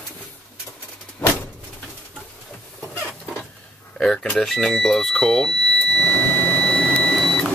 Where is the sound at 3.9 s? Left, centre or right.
Centre.